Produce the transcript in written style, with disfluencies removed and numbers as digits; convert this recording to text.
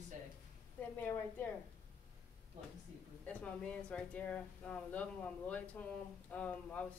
Say? That man right there. Like to see it, please. That's my man's right there. I love him. I'm loyal to him. I was.